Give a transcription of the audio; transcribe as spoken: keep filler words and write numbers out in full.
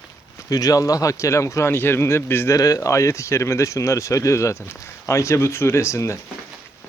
Yüce Allah Hak Kelam Kur'an-ı Kerim'de bizlere ayet-i kerimede şunları söylüyor zaten. Ankebut suresinde.